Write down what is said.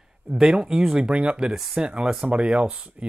They don't usually bring up the descent unless somebody else, you